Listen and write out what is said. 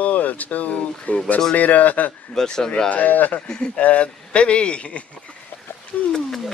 Two Cool, little But sunrise. Baby.